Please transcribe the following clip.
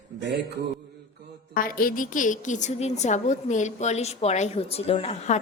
আর এদিকে কিছুদিন যাবৎ নেল পলিশ পরাই হচ্ছিল না।